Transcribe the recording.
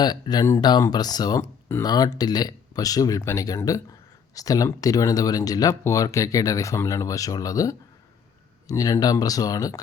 രണ്ടാം പ്രസവം നാട്ടിലെ പശു വിൽപ്പനയ്ക്കുണ്ട്. സ്ഥലം തിരുവനന്തപുരം ജില്ല, പൂവാർ KK dairy ഫാമിലാണ് പശു ഉള്ളത്. ഇനി രണ്ടാം പ്രസവമാണ്.